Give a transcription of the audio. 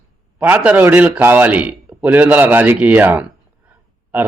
పాత రౌడీలు కావాలి పులివెందుల రాజకీయం.